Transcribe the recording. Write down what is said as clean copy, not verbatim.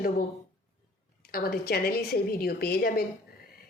দেবো, আমাদের চ্যানেলেই সেই ভিডিও পেয়ে যাবেন।